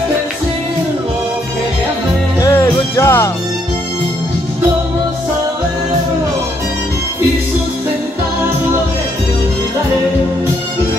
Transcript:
Decir lo que le amé. Hey, good job. ¿Cómo saberlo y sustentarlo que te olvidaré?